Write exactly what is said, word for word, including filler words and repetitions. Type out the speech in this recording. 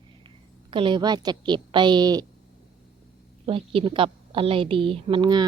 ก็เลยว่าจะเก็บไป ไว้กินกับอะไรดี มันงาม